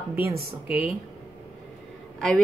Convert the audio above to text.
Beans, okay? I will